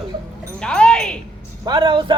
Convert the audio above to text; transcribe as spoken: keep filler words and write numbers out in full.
டாய். பாரு.